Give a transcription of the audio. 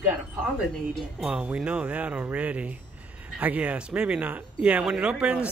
Got to pollinate it. Well, we know that already. I guess. Maybe not. Yeah, when it opens,